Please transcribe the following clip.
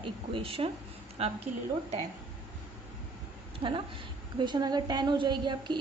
Equation आपकी ले लो 10, है ना। इक्वेशन अगर 10 हो जाएगी आपकी।